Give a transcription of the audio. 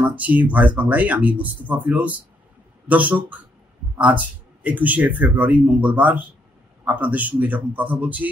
জানাচ্ছি ভয়েস বাংলায়, আমি মোস্তফা ফিরোজ। দর্শক, আজ 21শে ফেব্রুয়ারি মঙ্গলবার, আপনাদের সঙ্গে যখন কথা বলছি।